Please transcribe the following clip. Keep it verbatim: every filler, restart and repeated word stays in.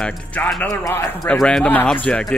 Another random A random box. Object.